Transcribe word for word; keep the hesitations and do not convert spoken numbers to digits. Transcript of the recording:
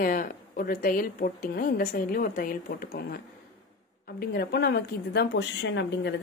ஒரு தையல் போட்டிங்கன்னா இந்த சைட்லேயும் ஒரு தையல் போட்டுக்கோங்க. அப்படிங்கிறப்போ நமக்கு இதுதான் பொசிஷன் அப்படிங்கிறது.